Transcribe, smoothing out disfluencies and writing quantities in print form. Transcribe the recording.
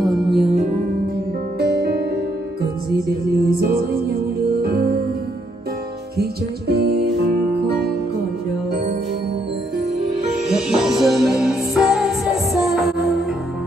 Còn nhau, còn gì để lừa dối nhau nữa khi trái tim không còn đau. Gặp lại rồi mình sẽ ra sao?